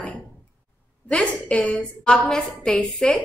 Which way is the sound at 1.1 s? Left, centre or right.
Centre.